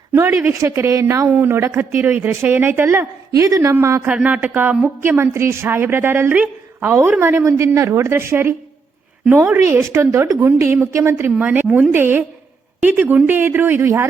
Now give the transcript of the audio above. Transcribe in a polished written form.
ನೋಡಿ ವೀಕ್ಷಕರೇ, ನಾವು ನೋಡಕ್ ಹತ್ತಿರೋ ಈ ದೃಶ್ಯ ಏನಾಯ್ತಲ್ಲ, ಇದು ನಮ್ಮ ಕರ್ನಾಟಕ ಮುಖ್ಯಮಂತ್ರಿ ಸಾಹೇಬ್ರದಾರಲ್ರಿ, ಅವ್ರ ಮನೆ ಮುಂದಿನ ರೋಡ್ ದೃಶ್ಯ ರೀ. ನೋಡ್ರಿ, ಎಷ್ಟೊಂದ್ ದೊಡ್ಡ ಗುಂಡಿ ಮುಖ್ಯಮಂತ್ರಿ ಮನೆ ಮುಂದೆ. ರೀತಿ ಗುಂಡಿ ಇದ್ರು ಇದು ಯಾರ.